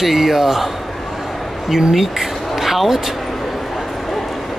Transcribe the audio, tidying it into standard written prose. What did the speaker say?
A unique palette.